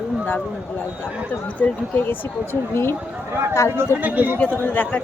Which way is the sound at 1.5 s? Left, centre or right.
Centre.